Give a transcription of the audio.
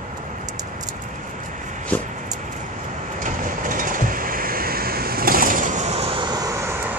(no speech)